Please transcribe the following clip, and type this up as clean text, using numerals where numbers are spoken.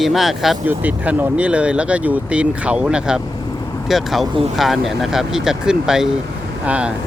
ดีมากครับ อยู่ติดถนนนี่เลย แล้วก็อยู่ตีนเขานะครับ เทือกเขาภูพานเนี่ยนะครับ ที่จะขึ้นไป